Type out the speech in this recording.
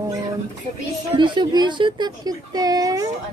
Biso-biso ta cute.